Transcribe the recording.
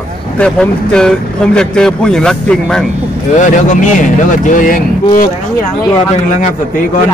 แต่ผมอยากเจอผู้หญิงรักจริงมั่ง เออเดี๋ยวก็มีเดี๋ยวก็เจอเอง กู ว่าเป็นระงับสติก่อน